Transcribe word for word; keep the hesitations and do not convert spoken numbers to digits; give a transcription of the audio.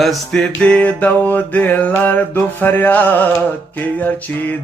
دست دیده و دل درد و فریاد که گرچه.